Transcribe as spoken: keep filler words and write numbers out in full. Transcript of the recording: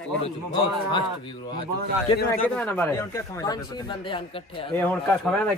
बहुत fast viewer आ चुका है। कितने कितने नंबर है? पांच छह बंदे हन इकट्ठे। ये हुन का खवेंदा।